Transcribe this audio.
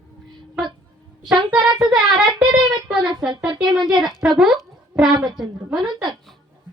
मग शंकराचं जर आराध्य दैवत कोण असेल तर ते म्हणजे प्रभू रामचंद्र. म्हणून तर.